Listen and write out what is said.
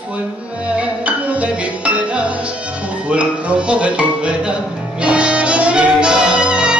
Fue el negro de mis penas, fue el rojo de tus venas, mi sangría.